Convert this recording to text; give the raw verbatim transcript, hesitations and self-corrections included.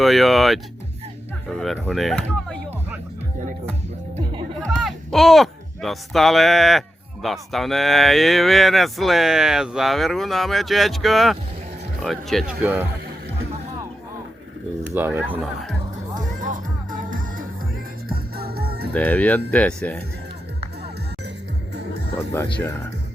Ой-ой. Вергуни. О! Достали! Доставне і винесли за вергунами очечко. Очечко. За вергунами. Дев'ять десять. Подача.